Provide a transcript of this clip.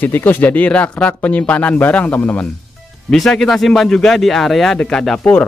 Tikus jadi rak-rak penyimpanan barang teman-teman. Bisa kita simpan juga di area dekat dapur.